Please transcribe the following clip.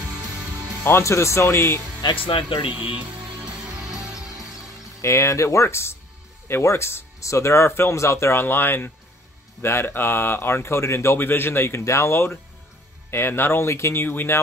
Onto the Sony X930E, and it works. It works. So there are films out there online that are encoded in Dolby Vision that you can download. And not only can we now